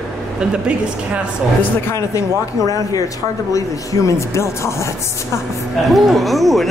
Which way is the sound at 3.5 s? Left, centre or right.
Left.